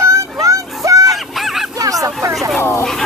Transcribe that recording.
Wrong side! Yellow, purple.